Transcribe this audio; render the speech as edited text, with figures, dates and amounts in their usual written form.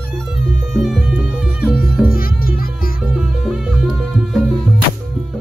(no speech)